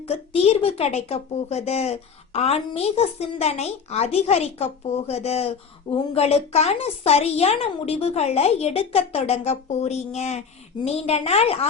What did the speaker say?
தீர்வு கிடைக்க போகுது. ஆன்மீக சிந்தனை அதிகரிக்க போகுது. உங்களுக்கான சரியான முடிவுகளை எடுக்க தொடங்க போறீங்க. நீண்ட நாள்.